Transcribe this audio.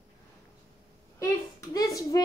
If this